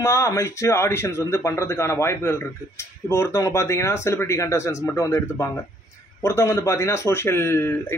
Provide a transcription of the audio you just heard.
அமைச்சு ஆடிஷன்ஸ் வந்து பண்ணுறதுக்கான வாய்ப்புகள் இருக்குது. இப்போ ஒருத்தவங்க பார்த்தீங்கன்னா செலிப்ரிட்டி கண்டஸ்டன்ஸ் மட்டும் வந்து எடுத்துப்பாங்க. ஒருத்தவங்க வந்து பார்த்தீங்கன்னா சோஷியல்.